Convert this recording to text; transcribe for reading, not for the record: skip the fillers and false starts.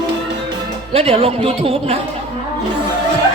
แล้วเดี๋ยวลง YouTube นะ